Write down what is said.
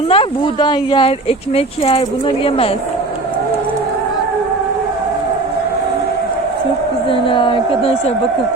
Bunlar buğday yer, ekmek yer, bunlar yemez. Çok güzel arkadaşlar, bakın.